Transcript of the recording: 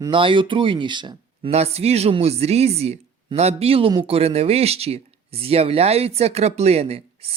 Найотруйніше. На свіжому зрізі, на білому кореневищі з'являються краплини.